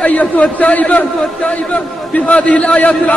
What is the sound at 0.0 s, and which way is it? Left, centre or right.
A man's voice, left.